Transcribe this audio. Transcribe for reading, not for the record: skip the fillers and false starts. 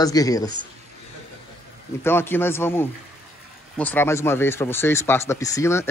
Das guerreiras. Então aqui nós vamos mostrar mais uma vez para você o espaço da piscina.